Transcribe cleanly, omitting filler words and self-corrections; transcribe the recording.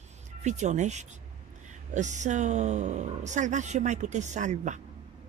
Fiți onești, să salvați ce mai puteți salva.